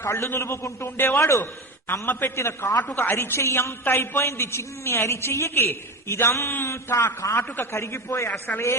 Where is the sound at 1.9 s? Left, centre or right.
Left.